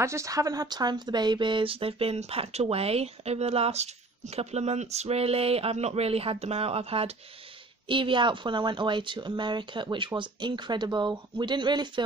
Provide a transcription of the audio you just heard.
I just haven't had time for the babies. They've been packed away over the last couple of months, really. I've not really had them out. I've had Eevie out when I went away to America, which was incredible. We didn't really